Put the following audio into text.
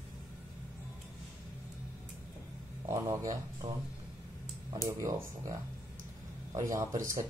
On हो गया tone और ये भी ऑफ हो गया। और यहाँ पर इसका